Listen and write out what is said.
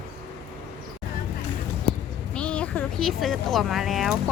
นี่คือพี่ซื้อตั๋วมาแล้ว